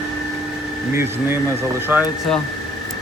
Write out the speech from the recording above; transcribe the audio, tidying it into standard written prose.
Між ними залишається.